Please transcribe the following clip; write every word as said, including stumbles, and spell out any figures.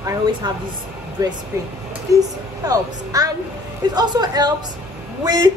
I always have this breast pain. This helps, and it also helps with.